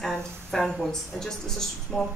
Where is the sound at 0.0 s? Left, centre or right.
Centre.